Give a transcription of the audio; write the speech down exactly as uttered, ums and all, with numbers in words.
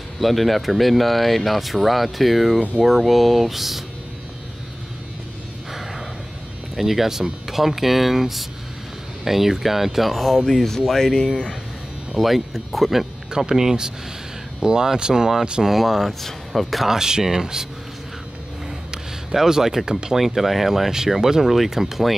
London After Midnight, Nosferatu, werewolves. And you got some pumpkins, and you've got uh, all these lighting, light equipment companies. Lots and lots and lots of costumes. That was like a complaint that I had last year. It wasn't really a complaint.